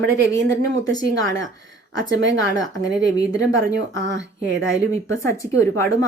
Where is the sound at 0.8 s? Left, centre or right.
Centre.